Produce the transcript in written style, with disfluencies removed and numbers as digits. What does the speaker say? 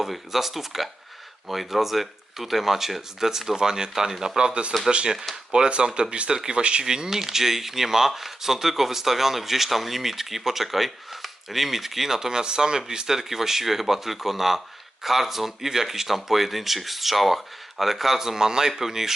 Za stówkę, moi drodzy. Tutaj macie zdecydowanie taniej. Naprawdę serdecznie polecam te blisterki. Właściwie nigdzie ich nie ma. Są tylko wystawione gdzieś tam limitki. Poczekaj. Limitki. Natomiast same blisterki właściwie chyba tylko na Cardzone i w jakichś tam pojedynczych strzałach. Ale Cardzone ma najpełniejszą.